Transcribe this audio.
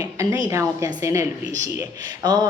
အနိမ့်တန်းကိုပြန်ဆင်းတဲ့လူတွေရှိတယ်။အော်။